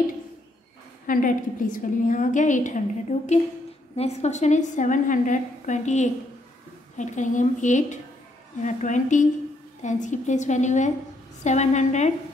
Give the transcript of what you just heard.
800 की place value यहाँ आ गया 800। Okay, next question is 728। Add करेंगे हम 8, यहाँ 20, टेंस की प्लेस वैल्यू है 700।